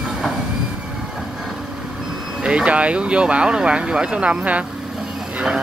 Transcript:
Thì trời cũng vô bão đó các bạn, vô bão số 5 ha. Thì,